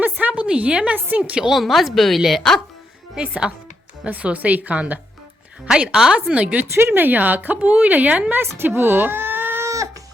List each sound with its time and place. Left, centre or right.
0.0 s a sound: right
0.4 s speech: right
1.5 s a woman's voice: centre
3.2 s speech: centre
5.6 s a woman's voice: centre
6.3 s speech: right
6.9 s a woman's voice: right
8.4 s speech: right
9.6 s crying: right